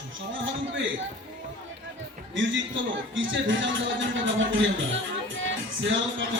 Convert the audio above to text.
সবার হাত উঠবে। মিউজিক তোলো। কিসে ভেজাল দেওয়ার জন্য এটা ব্যবহার করি আমরা? শেয়াল কাটা।